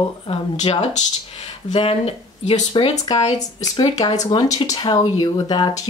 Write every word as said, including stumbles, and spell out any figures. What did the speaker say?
um, judged, then your spirit guides, spirit guides want to tell you that